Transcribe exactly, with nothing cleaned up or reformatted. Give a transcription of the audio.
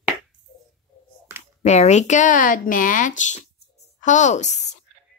Very good, Mitch. Hose.